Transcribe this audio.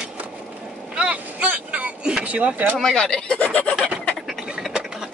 No, no. Is she locked out? Oh my god.